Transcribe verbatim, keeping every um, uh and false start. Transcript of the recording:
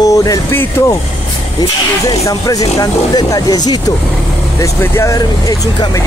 El Pito y las luces están presentando un detallecito después de haber hecho un camello.